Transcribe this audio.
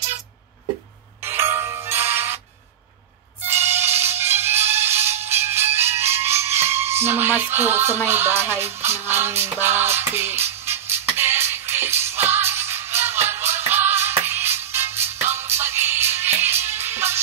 Namamasko sa may bahay ng aming bati.